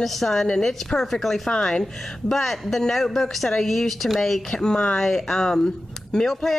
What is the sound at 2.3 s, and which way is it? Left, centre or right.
A woman's voice, centre.